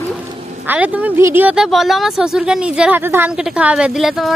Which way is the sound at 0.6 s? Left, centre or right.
Centre.